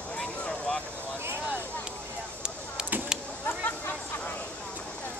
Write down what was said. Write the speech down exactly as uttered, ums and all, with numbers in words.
What made you start walking in the last?